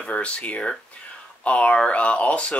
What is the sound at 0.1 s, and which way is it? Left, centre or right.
Speech, left.